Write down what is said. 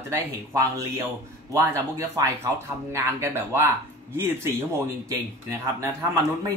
จะได้เห็นความเลียวว่าจัมโบ้กินไฟเขาทำงานกันแบบว่า 24 ชั่วโมงจริงๆนะครับนะถ้ามนุษย์ไม่